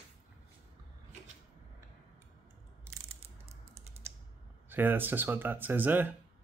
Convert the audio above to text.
So yeah, that's just what that says there.